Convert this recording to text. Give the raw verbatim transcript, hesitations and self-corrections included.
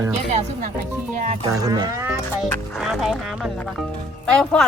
เก็บแล้วซุ่มนางกะเคลียร์ จ้าคุณแม่ ไปหาไปหามันแล้วปะไปพอ